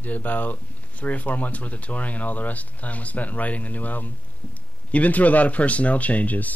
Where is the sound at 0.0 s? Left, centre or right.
Left.